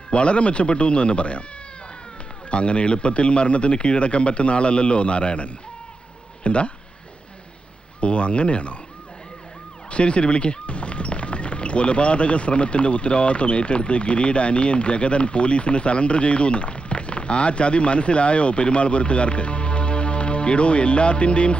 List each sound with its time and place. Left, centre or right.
0.1 s speech: left
2.5 s speech: left
8.0 s speech: left
9.9 s speech: left